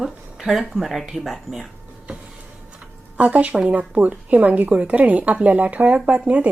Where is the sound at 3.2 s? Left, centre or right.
Right.